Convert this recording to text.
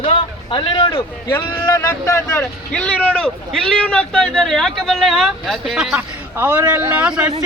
ಅಲ್ಲಿ ನೋಡು, ಎಲ್ಲ ನಗ್ತಾ ಇದ್ದಾರೆ. ಇಲ್ಲಿ ನೋಡು, ಇಲ್ಲಿಯೂ ನಗ್ತಾ ಇದ್ದಾರೆ. ಯಾಕೆ ಬಲ್ಲೆಯ? ಅವರೆಲ್ಲ ಸಸ್ಯ.